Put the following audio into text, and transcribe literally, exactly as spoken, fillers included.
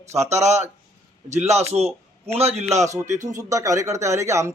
सातारा जिल्हा असो, पुणा जिल्हा असो, तेथून सुद्धा कार्यकर्ते आले की आम.